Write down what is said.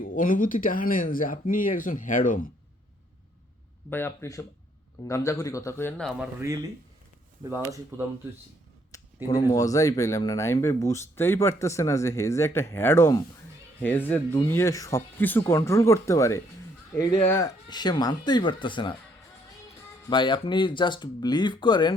অনুভূতিটা আনেন যে আপনি একজন হ্যাডম। ভাই, আপনি সব গাঞ্জাখুরি কথা কইেন না। আমার রিয়েলি আমি বাংলাদেশের প্রধানমন্ত্রী হচ্ছি 3 কোনো দিনের জন্য। মজাই পেলাম না। নাইম ভাই বুঝতেই পারতেছে না যে হে যে একটা হ্যাডম, হে যে দুনিয়ায় সব কিছু কন্ট্রোল করতে পারে, এইটা সে মানতেই পারতেছে না। ভাই, আপনি জাস্ট বিলিভ করেন।